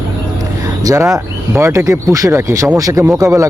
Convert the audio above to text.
যারা ভয়টাকে পুষে রাখে, সমস্যাকে মোকাবেলা।